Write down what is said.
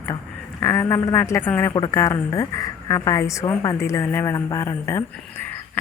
കേട്ടോ. നമ്മുടെ നാട്ടിലൊക്കെ അങ്ങനെ കൊടുക്കാറുണ്ട്. ആ പായസവും പന്തിയിൽ തന്നെ വിളമ്പാറുണ്ട്.